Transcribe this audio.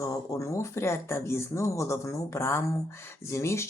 Онуфрія та в'їзну головну браму.